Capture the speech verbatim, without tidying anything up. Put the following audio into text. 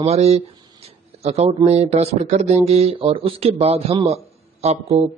हमारे अकाउंट में ट्रांसफ़र कर देंगे और उसके बाद हम आपको।